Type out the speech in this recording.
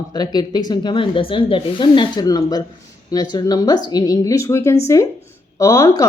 प्राकृतिक संख्या में in the sense that is a natural number. Natural numbers in English we can say all.